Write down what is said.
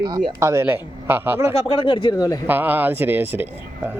അതെ അല്ലേ? ആ ആ. നമ്മൾ കപ്പക്കിഴങ്ങ് അടിച്ചിരുന്നു അല്ലേ? ആ ആ, അത് ശരി, അത് ശരി. ആ.